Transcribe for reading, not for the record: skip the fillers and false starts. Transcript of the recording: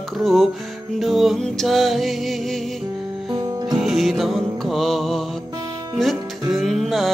รูปดวงใจ พี่นอนกอดนึกถึงหน้า